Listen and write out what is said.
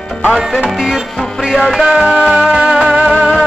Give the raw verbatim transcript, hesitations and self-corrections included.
Al sentir su frialdad.